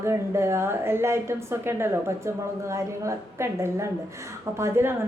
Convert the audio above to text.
ഉണ്ട്, എല്ലാ ഐറ്റംസൊക്കെ ഉണ്ടല്ലോ, പച്ചമുളക് കാര്യങ്ങളൊക്കെ ഉണ്ട്, എല്ലാം ഉണ്ട്. അപ്പോൾ അതിലങ്ങനെ.